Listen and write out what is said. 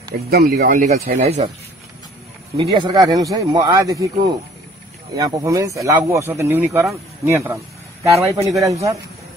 एकदम लिगल, अनलिगल छैन है सर। मिडिया सरकार हेर्नुहोस् है, म आजदेखिको यहाँ पर्फर्मेन्स लागु औषध न्यूनीकरण नियन्त्रण कारवाही पनि गरेको छु सर।